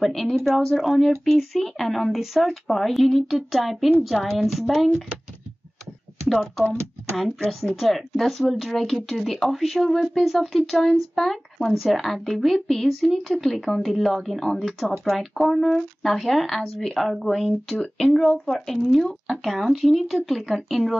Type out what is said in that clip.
Open any browser on your PC and on the search bar you need to type in giantsbank.com and press enter. This will direct you to the official webpage of the Giants Bank. Once you're at the webpage, you need to click on the login on the top right corner. Now here, as we are going to enroll for a new account, you need to click on enroll.